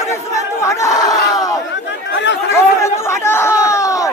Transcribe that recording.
শুভেন্দু হটাও! শুভেন্দু হটাও!